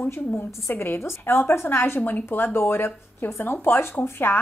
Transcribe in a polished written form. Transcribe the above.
Muitos segredos. É uma personagem manipuladora, que você não pode confiar.